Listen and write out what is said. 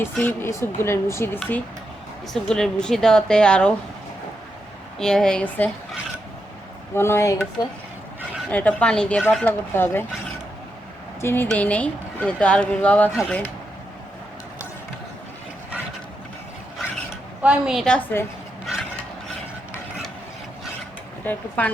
দিছি, ইসবগুলের ভুসি দিছি। ইসবগুলের ভুসি দেওয়াতে আরও ইয়ে হয়ে গেছে, ঘন হয়ে গেছে। এটা পানি দিয়ে পাতলা করতে হবে। চিনি দেই নেই, যেহেতু আরবির বাবা খাবে। কয় মিনিট আছে? এটা একটু পানি।